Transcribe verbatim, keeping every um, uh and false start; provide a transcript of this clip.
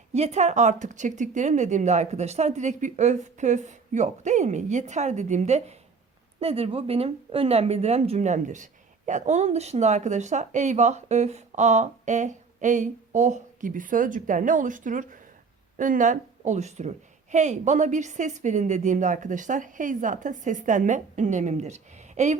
Yeter artık çektiklerim dediğimde arkadaşlar direkt bir öf pöf yok değil mi? Yeter dediğimde nedir bu? Benim ünlem bildiren cümlemdir. Yani onun dışında arkadaşlar eyvah, öf, a, e, ey, oh gibi sözcükler ne oluşturur? Ünlem oluşturur. Hey, bana bir ses verin dediğimde arkadaşlar hey zaten seslenme ünlemimdir. Eyvah.